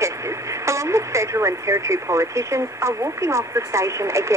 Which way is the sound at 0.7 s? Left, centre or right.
Right.